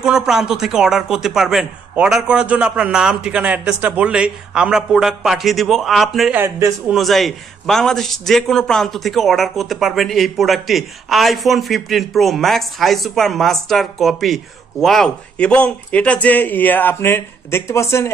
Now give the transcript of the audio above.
কোনো প্রান্ত থেকে অর্ডার করতে পারবেন। অর্ডার করার জন্য আপনার নাম, ঠিকানা, অ্যাড্রেসটা বললেই আমরা প্রোডাক্ট পাঠিয়ে দিব আপনার অ্যাড্রেস অনুযায়ী। বাংলাদেশ যে কোনো প্রান্ত থেকে অর্ডার করতে পারবেন এই প্রোডাক্টটি, iPhone 15 Pro Max high super master copy. Wow! এবং এটা যে আপনি দেখতে পাচ্ছেন।